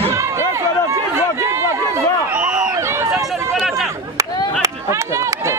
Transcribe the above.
Give.